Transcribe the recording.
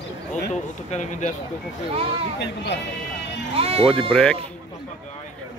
Eu tô querendo vender essa que eu comprei hoje. Quem comprar? Boa de break.